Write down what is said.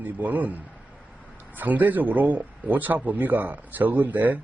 리본은 상대적으로 오차 범위가 적은데.